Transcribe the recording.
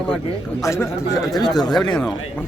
আসবে যাবি তো, যাবি না কেন?